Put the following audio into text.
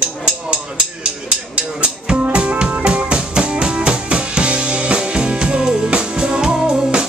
1, 2, 3.